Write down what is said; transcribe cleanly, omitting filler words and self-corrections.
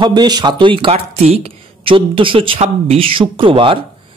হবে 7ই কার্তিক 1426 শুক্রবার।